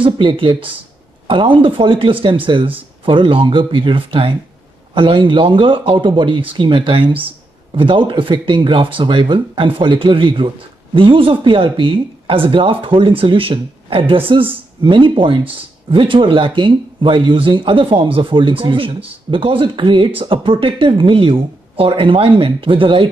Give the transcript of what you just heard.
The platelets around the follicular stem cells for a longer period of time, allowing longer out-of-body ischemia times without affecting graft survival and follicular regrowth. The use of PRP as a graft holding solution addresses many points which were lacking while using other forms of holding solutions because it creates a protective milieu or environment with the right